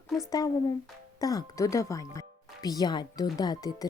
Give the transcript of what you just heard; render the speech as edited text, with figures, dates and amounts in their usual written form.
Ми ставимо? Так, додавання. 5 додати 3.